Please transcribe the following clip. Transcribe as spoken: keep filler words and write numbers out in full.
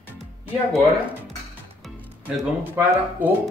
E agora nós vamos para o